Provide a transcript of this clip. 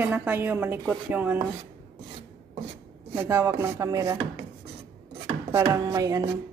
Na kayo, malikot yung ano, naghawak ng kamera. Parang may ano.